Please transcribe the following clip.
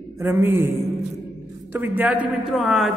રમીએ. તો વિદ્યાર્થી મિત્રો, આ.